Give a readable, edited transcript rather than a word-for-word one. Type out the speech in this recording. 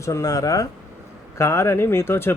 కారని మీతో.